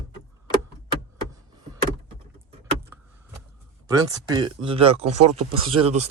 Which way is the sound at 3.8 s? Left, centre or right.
Centre.